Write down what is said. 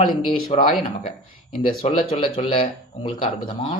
ராமலிங்கேஸ்வராய நமக. இந்த சொல்ல சொல்ல சொல்ல உங்களுக்கு அற்புதமான